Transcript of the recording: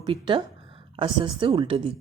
পিঠটা আস্তে আস্তে উল্টে দিচ্ছি।